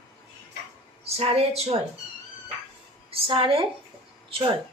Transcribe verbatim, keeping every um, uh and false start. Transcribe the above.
সাড়ে ছয়, সাড়ে ছয়।